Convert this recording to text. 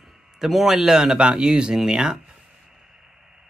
The more I learn about using the app,